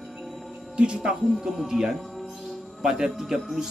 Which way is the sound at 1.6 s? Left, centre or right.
Centre.